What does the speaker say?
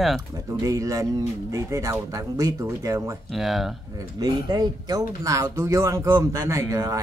Mà tôi đi lên đi tới đâu người ta cũng biết tôi hết trơn quá. Đi tới chỗ nào tôi vô ăn cơm người ta này.